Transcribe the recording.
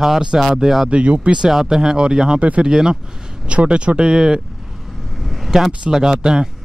बिहार से आधे आधे यूपी से आते हैं और यहाँ पे फिर ये ना छोटे छोटे ये कैंप्स लगाते हैं।